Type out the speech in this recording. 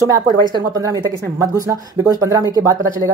तो मैं आपको एडवाइस करूंगा 15 मई तक इसमें मत घुसना, because 15 मई के बाद पता चलेगा।